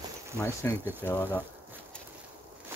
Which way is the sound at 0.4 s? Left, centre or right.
Centre.